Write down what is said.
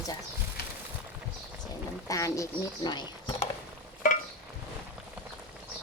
จ้ะ ใส่น้ำตาลอีกนิดหน่อย